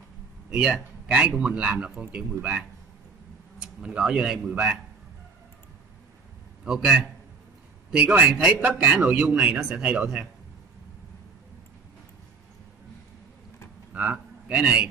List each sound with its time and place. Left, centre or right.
0.5 s a man's voice: centre
6.6 s a man's voice: centre
7.9 s a man's voice: right
13.9 s a man's voice: centre